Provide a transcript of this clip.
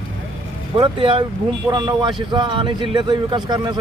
परत या भूमपुरांना वाशीचा आणि जिल्ह्याचा विकास करण्यासाठी.